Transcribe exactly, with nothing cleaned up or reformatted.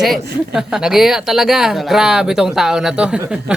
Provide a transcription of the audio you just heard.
Nagyaya talaga. Grabe tong tao na to.